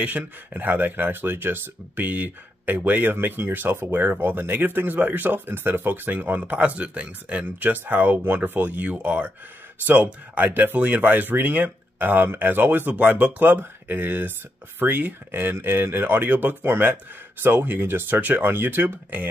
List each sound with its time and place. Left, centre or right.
0.0 s speech: right